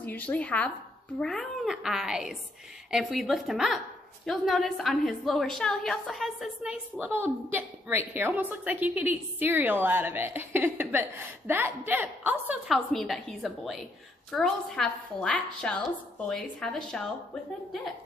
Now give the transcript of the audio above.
Usually have brown eyes. And if we lift him up, you'll notice on his lower shell, he also has this nice little dip right here. Almost looks like you could eat cereal out of it. But that dip also tells me that he's a boy. Girls have flat shells, boys have a shell with a dip.